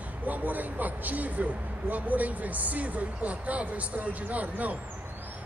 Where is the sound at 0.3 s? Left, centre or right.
Right.